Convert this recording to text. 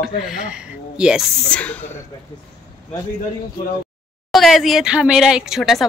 Yes. तो guys ये था मेरा एक छोटा सा।